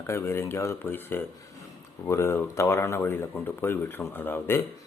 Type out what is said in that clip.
வேறு எங்கேயாவது போய் ஒரு தவறான வழியில் கொண்டு போய் விட்டுரும். அதாவது.